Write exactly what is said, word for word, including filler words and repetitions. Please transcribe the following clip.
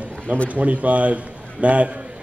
Number twenty-five, Matt.